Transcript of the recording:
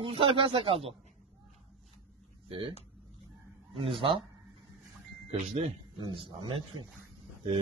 Какво се казва? Е? Не знам. Кажи. Не знам, човек.